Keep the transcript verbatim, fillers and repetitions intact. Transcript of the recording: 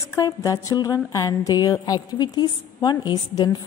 Describe the children and their activities. One is done.